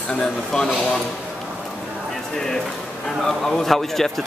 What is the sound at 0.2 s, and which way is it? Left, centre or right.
Speech, centre.